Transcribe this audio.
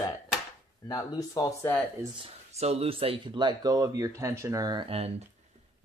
And that loose falsette is so loose that you could let go of your tensioner and